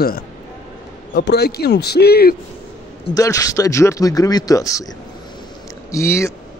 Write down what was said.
Опрокинуться и дальше стать жертвой гравитации. И